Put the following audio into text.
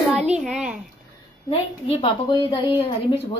वाली है। नहीं, ये पापा को ये हरी मिर्च बहुत।